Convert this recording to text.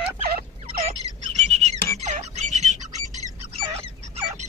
(no speech)